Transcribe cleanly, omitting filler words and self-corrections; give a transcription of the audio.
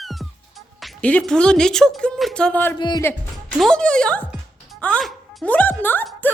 Elif burada ne çok yumurta var böyle. Ne oluyor ya? Aa, Murat ne yaptı?